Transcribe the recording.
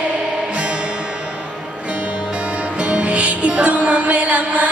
Y tómame la mano.